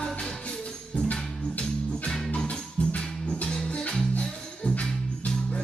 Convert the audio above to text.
Begin? When will it end?